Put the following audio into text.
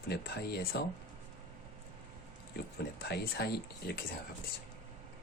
분의 파이에서 6분의 파이 사이 이렇게 생각하면 되죠.